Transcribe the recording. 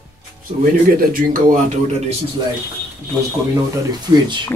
So when you get a drink of water out of this, it's like it was coming out of the fridge.